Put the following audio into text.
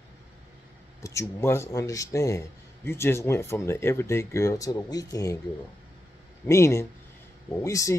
But you must understand, you just went from the everyday girl to the weekend girl. Meaning, when we see